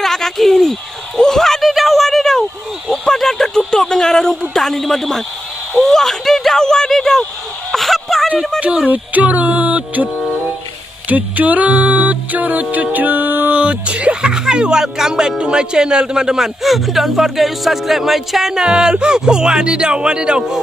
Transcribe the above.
Kaki ini. Wadidaw, wadidaw. Padahal tertutup dengan rerumputan ini, teman-teman. Wadidaw, wadidaw. Apa ini, teman-teman? Cucuru, curu, cut. Cucuru, curu, cucut. Welcome back to my channel, teman-teman. Don't forget to subscribe my channel. Wadidaw, wadidaw.